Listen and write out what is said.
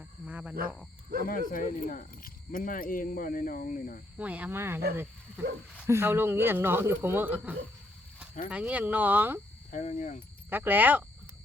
หมาบ้านนอก เอามาใส่นี่นะ มันมาเองบ่ในหนองนี่นะ ห่วย เอามาเลย เขาลงเยี่ยงหนองอยู่คุมื้อ ฮะ หาเยี่ยงหนอง ใครมาเยี่ยง จักแล้ว